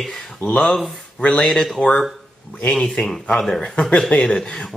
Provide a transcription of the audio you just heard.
Love related or anything other related.